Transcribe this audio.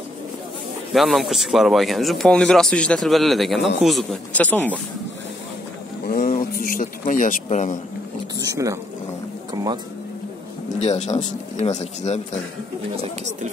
Bu yandan qirchiqlari bor ekan. O'zi polni bir освежитель beriladi ekanda, kuzovni. Necha so'm bu? Buni 33 ta tutman, yashib beraman. 33 million. Qimmat. Kelishamiz, 28da bitadi. 28.